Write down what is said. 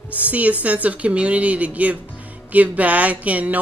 See a sense of community to give back and know.